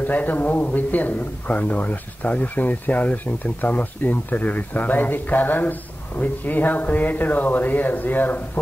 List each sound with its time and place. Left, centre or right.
0.0 s speech: left